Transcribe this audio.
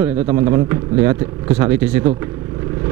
Itu teman-teman lihat Gus Ali di situ.